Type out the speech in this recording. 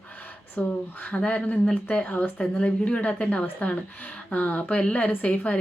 So അതായിരുന്നു ഇന്നലത്തെ അവസ്ഥ. ഇന്നലെ വീഡിയോ ഇടാത്തതിന്റെ അവസ്ഥയാണ്. അപ്പോൾ എല്ലാവരും സേഫായി.